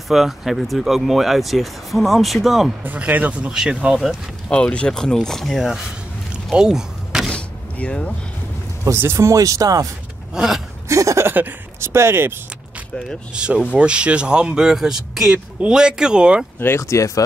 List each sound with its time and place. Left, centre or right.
0.1 s speech: centre
2.8 s speech: right; by 4.2 s centre
4.5 s speech: centre
6.5 s a sound: centre
7.2 s power windows: centre
8.9 s speech: right
10.3 s speech: centre
10.9 s chuckle: right
11.2 s speech: right
13.3 s speech: centre
16.5 s speech: left
16.8 s speech: left